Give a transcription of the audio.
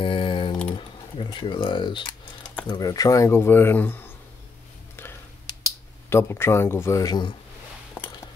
And I've got a few of those. I've got a triangle version, double triangle version.